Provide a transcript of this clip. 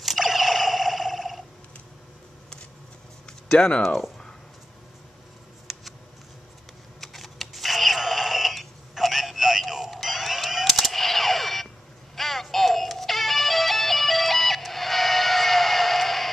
Den-O.